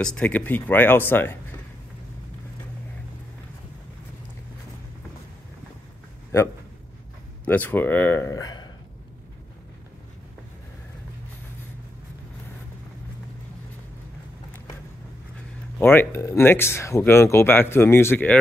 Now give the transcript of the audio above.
Let's take a peek right outside. Yep, that's where. All right, next we're going to go back to the music area.